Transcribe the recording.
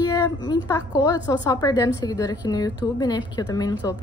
E me empacou, eu tô só perdendo seguidor aqui no YouTube, né? Porque eu também não sou